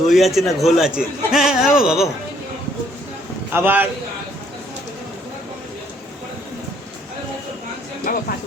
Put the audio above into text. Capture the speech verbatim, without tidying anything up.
দই আছে না ঘোল আছে? হ্যাঁ হ্যাঁ বাবা, আবার। বাবা।